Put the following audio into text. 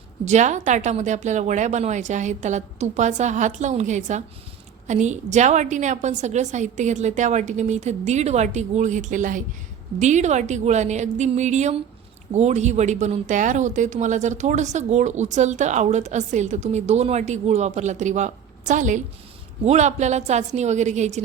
ज्या ताटामध्ये आपल्याला वड्या बनवायच्या आहेत त्याला तुपाचा हात लावून घ्यायचा आणि ज्या वाटीने आपण सगळं साहित्य घेतलं त्या वाटीने मी इथे 1.5 वाटी गूळ घेतलेला आहे. 1.5 वाटी गुळाने अगदी मीडियम गोड ही वडी बनवून तयार होते. तुम्हाला जर थोडंसं गोड उचलतं आवडत असेल तर तुम्ही 2 वाटी गूळ वापरला तरी चालेल. गूळ आपल्याला चाचणी वगैरे घ्यायची.